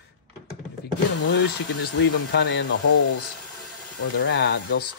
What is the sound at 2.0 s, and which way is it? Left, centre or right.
Speech, left.